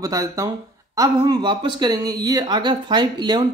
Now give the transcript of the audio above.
बता देता हूँ। अब हम वापस करेंगे, ये आ गया 511।